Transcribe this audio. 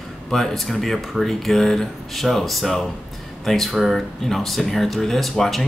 But it's going to be a pretty good show. So thanks for, you know, sitting here through this, watching.